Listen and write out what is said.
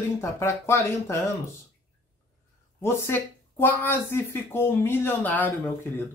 30 para 40 anos, você quase ficou milionário, meu querido.